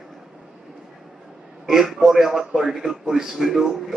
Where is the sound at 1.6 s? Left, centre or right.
Centre.